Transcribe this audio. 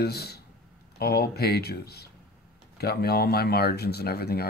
All pages. Got me all my margins and everything.